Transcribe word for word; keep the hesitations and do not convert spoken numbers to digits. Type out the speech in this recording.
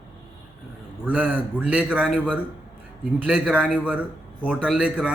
గుళ్ళ గుళ్ళేకి రానివ్వరు, ఇంట్లోకి రానివ్వరు, హోటల్లోకి రా.